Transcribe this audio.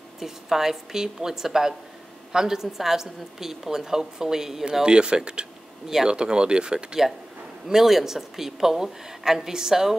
Five people, it's about hundreds and thousands of people, and hopefully, you know... The effect. Yeah. You're talking about the effect. Yeah, millions of people. And we saw